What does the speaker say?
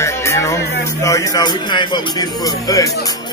You know? So, you know, we came up with this for us.